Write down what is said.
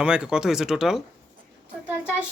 আমাকে কত হয়েছে টোটাল? টোটাল।